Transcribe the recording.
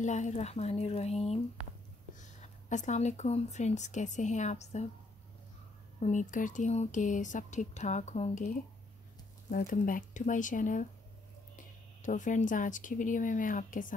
बिस्मिल्लाहिर्रहमानिर्रहीम। अस्सलाम वालेकुम फ्रेंड्स, कैसे हैं आप सब? उम्मीद करती हूँ कि सब ठीक ठाक होंगे। Welcome back to my channel. तो फ्रेंड्स, आज की वीडियो में मैं आपके साथ।